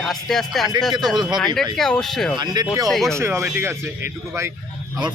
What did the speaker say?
আস্তে আস্তে আস্তে 100K তো হবেই ভাই। 100K অবশ্যই হবে। 100K অবশ্যই হবে, ঠিক আছে। এটুকু ভাই আমার।